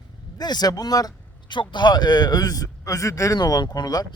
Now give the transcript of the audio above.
Neyse, bunlar çok daha özü derin olan konular.